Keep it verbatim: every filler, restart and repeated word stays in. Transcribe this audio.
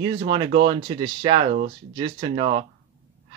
You just want to go into the shadows just to know.